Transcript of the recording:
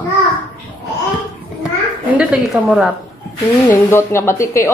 Nindot lagi ka mo rap. Nindot nga bati kay.